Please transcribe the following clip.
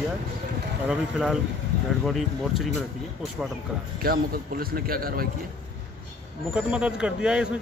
है और अभी फिलहाल dead body mortuary में रखी है, पोस्टमार्टम करा। क्या पुलिस ने क्या कार्रवाई की है? मुकदमा दर्ज कर दिया है। इसमें।